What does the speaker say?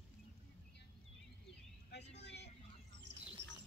Varsågod.